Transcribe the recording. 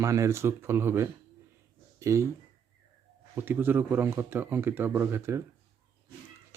মানের যোগফল হবে এই অতিভুজের উপর অঙ্কিত বর্গক্ষেত্রের।